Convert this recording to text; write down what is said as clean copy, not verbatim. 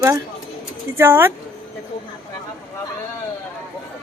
ปะ พี่จอร์ด